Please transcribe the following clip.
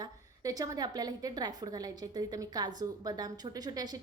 त्याच्यामध्ये आपल्याला इथे ड्रायफ्रूट घालायचे. तर इथं मी काजू, बदाम छोटे छोटे असे.